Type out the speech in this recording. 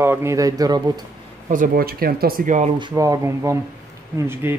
Vágni ide egy darabot. Az a baj, csak ilyen taszigálós vágom van, nincs gép.